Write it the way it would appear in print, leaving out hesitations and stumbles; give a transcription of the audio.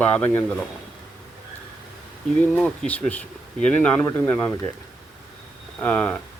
బాదం గింజలు, ఇదేమో కిస్మిస్. ఇవన్నీ నానబెట్టుకుని తినడానికే.